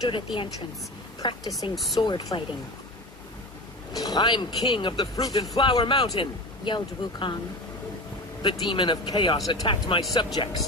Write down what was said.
Stood at the entrance, practicing sword fighting. I'm king of the Fruit and Flower Mountain, yelled Wukong. The demon of chaos attacked my subjects.